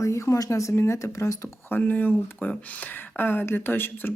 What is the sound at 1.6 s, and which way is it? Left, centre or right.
Speech, left.